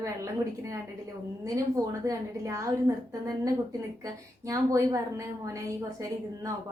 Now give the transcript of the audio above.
വെള്ളം കുടിക്കുന്നത് കണ്ടിട്ടില്ല, ഒന്നിനും പോണത് കണ്ടിട്ടില്ല. ആ ഒരു നൃത്തം തന്നെ കുട്ടി നിൽക്കുക. ഞാൻ പോയി പറഞ്ഞ്, മോനെ ഈ കുറച്ച് നേരം ഇരുന്നോ.